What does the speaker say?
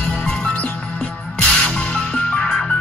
(no speech)